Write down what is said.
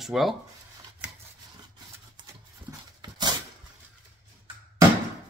Well.